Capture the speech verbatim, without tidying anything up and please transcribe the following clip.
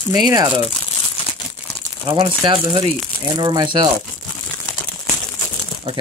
Made out of? I don't want to stab the hoodie and or myself. Okay.